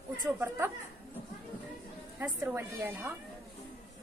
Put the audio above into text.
وثوب رطب. ها السروال ديالها.